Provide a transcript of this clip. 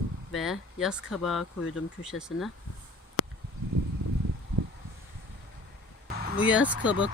Ve yaz kabağı koydum köşesine. Bu yaz kabak.